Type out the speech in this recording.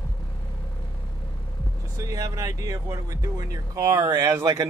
Just so you have an idea of what it would do in your car as like a